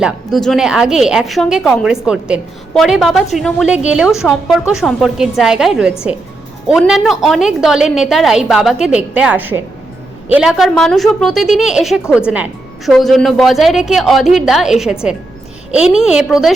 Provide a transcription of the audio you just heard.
দুজনে আগে একসঙ্গে কংগ্রেস করতেন, পরে বাবা তৃণমূলে গেলেও সম্পর্ক সম্পর্কের জায়গায় রয়েছে। অন্যান্য অনেক দলের নেতারাই বাবাকে দেখতে আসেন। এলাকার মানুষও প্রতিদিনই এসে খোঁজ নেন। সৌজন্য বজায় রেখে অধীরদা এসেছেন। এ নিয়ে প্রদেশ।